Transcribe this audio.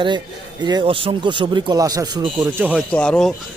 এই যে অসংখ্য সবরি কলা আসা শুরু করেছে, হয়তো আরও।